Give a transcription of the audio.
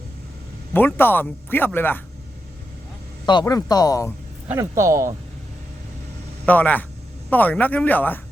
บุญต่อเพียบเลยป่ะ ต่อพวกน้ำต่อ ให้น้ำต่อ ต่อนะ ต่ออย่างนักยังเหลียวอะ